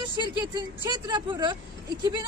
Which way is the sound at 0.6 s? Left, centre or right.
Centre.